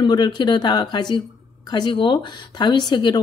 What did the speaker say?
물을 길어다 가지고 다윗에게로.